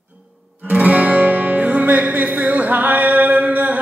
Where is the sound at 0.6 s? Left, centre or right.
Right.